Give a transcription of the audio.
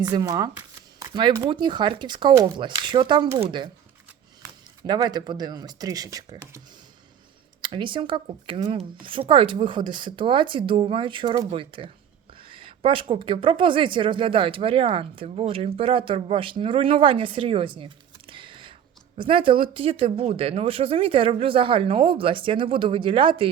Зима. Майбутнє, Харківська область. Що там буде? Давайте подивимось трішечки. Вісімка кубків. Ну, шукають виходи з ситуації, думають, що робити. Паж кубків. Пропозиції розглядають, варіанти. Боже, імператор, башня. Ну, руйнування серйозні. Ви знаєте, летіти буде. Ну, ви ж розумієте, я роблю загальну область, я не буду виділяти.